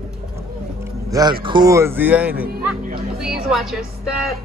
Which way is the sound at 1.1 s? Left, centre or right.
Centre.